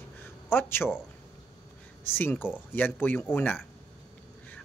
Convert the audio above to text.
8, 5. Yan po yung una.